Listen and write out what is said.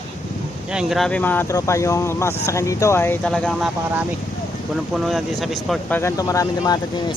Yan, grabe mga tropa, yung mga sasakyan dito ay talagang napakarami. Punong-puno na dito sa Fishport. Pag ganito marami dumadating.